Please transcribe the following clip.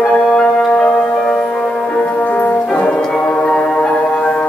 (no speech)